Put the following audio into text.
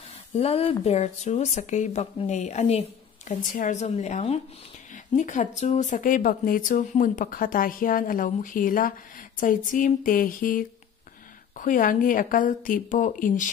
Lal ber chu Sakeibaknei a ni. Kan chhiar zawm leh ang. Nikhat chu Sakeibaknei chu hmun pakhatah hian a lo muhil a, Chaichim te hi khawiah nge a kal tih pawh in.